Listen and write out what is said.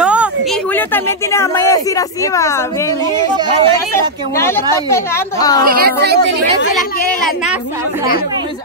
No, y Julio también tiene la maña de decir así, va. Bien. Ya le está pegando. Esa inteligencia la quiere la NASA. O sea.